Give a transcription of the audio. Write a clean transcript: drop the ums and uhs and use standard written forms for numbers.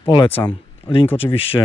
Polecam. Link oczywiście.